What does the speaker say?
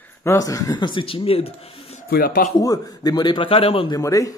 Nossa, eu senti medo. Fui lá pra rua, demorei pra caramba, não demorei?